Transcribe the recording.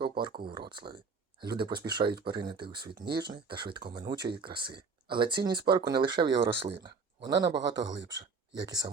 Парку у Вроцлаві. Люди поспішають поринути у світ ніжної та швидкоминучої краси. Але цінність парку не лише в його рослинах, вона набагато глибша, як і сама.